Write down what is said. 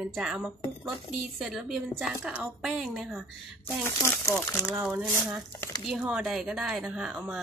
จะเอามาคลุกรสดีเสร็จแล้วเบียร์เบญจาก็เอาแป้งเนี่ยค่ะ แป้งทอดกรอบของเราเนี่ยนะคะ ยี่ห้อใดก็ได้นะคะ เอามา